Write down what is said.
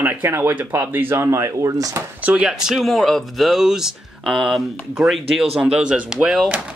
And I cannot wait to pop these on my Ortons. So we got two more of those. Great deals on those as well.